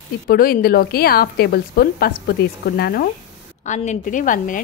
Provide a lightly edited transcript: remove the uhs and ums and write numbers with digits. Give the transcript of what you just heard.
ఇప్పుడు ఇందులోకి half table spoon పసుపు తీసుకున్నాను. అన్నింటినీ 1 మినిట్.